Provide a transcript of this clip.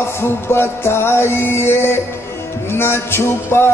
बताइए न छुपा।